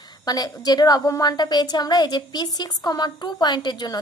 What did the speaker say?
মানে জেডের অবমমানটা পেয়েছি আমরা এই যে P6, 2 পয়েন্টের জন্য।